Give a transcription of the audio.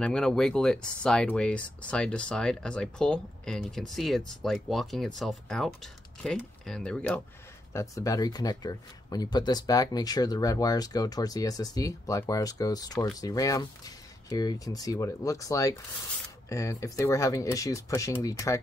I'm gonna wiggle it sideways, side to side as I pull, and you can see it's like walking itself out. Okay, and there we go. That's the battery connector. When you put this back, make sure the red wires go towards the SSD, black wires goes towards the RAM. Here you can see what it looks like. And if they were having issues pushing the track